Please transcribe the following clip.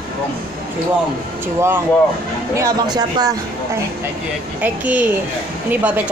Ciwong. Ciwong. Ini abang siapa? Eki. Eki. Ini Babe.